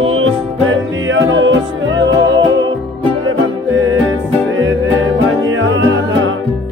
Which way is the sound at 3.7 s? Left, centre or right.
Right.